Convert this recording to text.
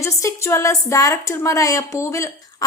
Majestic Jewellers ഡയറക്ടർമാരായ പൂവിൽ.